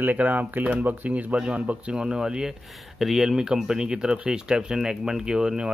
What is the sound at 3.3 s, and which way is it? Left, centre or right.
Speech, right.